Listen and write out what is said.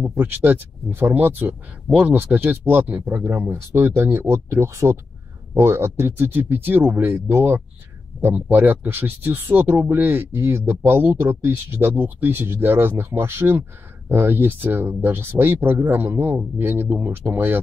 Прочитать информацию, можно скачать платные программы. Стоят они от 35 рублей до там порядка 600 рублей и до 1500, до 2000 для разных машин. Есть даже свои программы, но я не думаю, что моя.